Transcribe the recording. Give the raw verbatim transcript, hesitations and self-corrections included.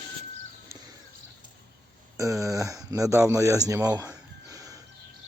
Е, недавно я знімав.